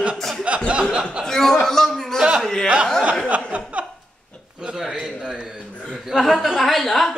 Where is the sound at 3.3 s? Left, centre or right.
Right.